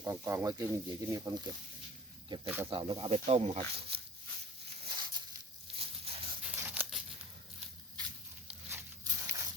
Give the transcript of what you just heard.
กองไว้จะมีเดี๋ยวจะมีคนเก็บใส่กระสอบแล้วก็เอาไปต้มครับ